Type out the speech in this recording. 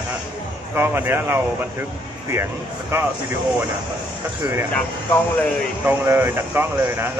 ก็วันนี้เราบันทึกเสียงแล้วก็วิดีโอเนี่ยก็คือเนี่ย จากกล้องเลย ตรงเลยจากกล้องเลยนะ